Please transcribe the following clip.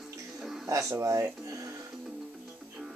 That's alright.